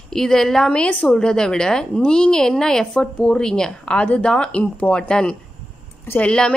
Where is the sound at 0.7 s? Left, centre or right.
Left.